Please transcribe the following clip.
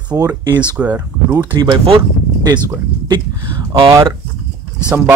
4 a square, √3 by 4 a square, ठीक। और समबाहु।